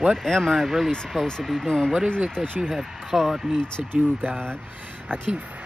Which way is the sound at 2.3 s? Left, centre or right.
Left.